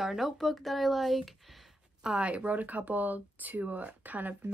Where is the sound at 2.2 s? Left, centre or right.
Right.